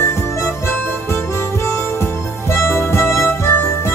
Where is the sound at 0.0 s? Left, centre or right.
Left.